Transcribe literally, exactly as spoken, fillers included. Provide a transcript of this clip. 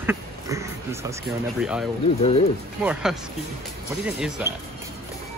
There's husky on every aisle. Dude, there is. More husky. What even is that?